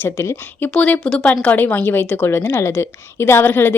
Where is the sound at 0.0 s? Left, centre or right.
Left.